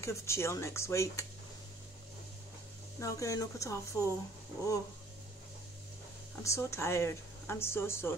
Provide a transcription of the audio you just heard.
Of chill next week. Now getting up at 4:30. Oh, I'm so tired. I'm so, so